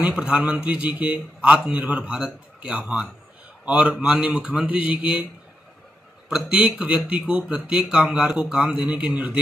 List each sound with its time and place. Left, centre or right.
0.0 s a man's voice: centre
6.2 s a man's voice: centre